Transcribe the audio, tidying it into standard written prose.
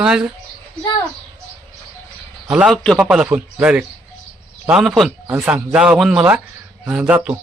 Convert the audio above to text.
नाही का? जावा. लाव तुझ्या पप्पाला फोन, डायरेक्ट लाव ना फोन आणि सांग जावा म्हण मला, जातो.